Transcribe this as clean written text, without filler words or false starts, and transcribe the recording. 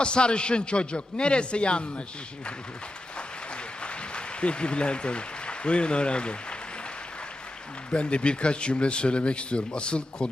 Sarışın çocuk. Neresi yanlış? Peki Bülent Hanım. Buyurun Orhan Bey. Ben de birkaç cümle söylemek istiyorum. Asıl konu.